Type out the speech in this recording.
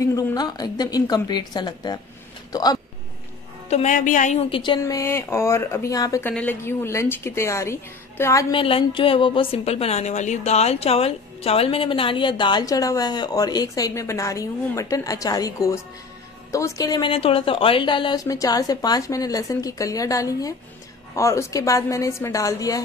Room ना एकदम incomplete सा लगता है। तो मैं अभी आई हूँ किचन में और अभी यहाँ पे करने लगी हूँ लंच की तैयारी। तो आज मैं लंच जो है वो बहुत सिंपल बनाने वाली हूँ। दाल चावल मैंने बना लिया, दाल चढ़ा हुआ है और एक साइड में बना रही हूँ मटन अचारी गोश्त। तो उसके लिए मैंने थोड़ा सा ऑयल डाला है, उसमें 4 से 5 मैंने लहसुन की कलियाँ डाली हैं और उसके बाद मैंने इसमें डाल दिया है।